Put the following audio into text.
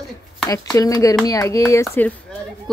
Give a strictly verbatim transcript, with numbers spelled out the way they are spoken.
Actual में गर्मी आ गई है या सिर्फ।